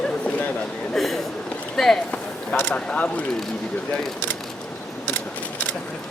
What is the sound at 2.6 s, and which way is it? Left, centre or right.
Speech, centre.